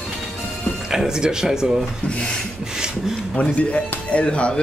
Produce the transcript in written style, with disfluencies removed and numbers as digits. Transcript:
Alter, das sieht ja scheiße aus. Und die L-Haare.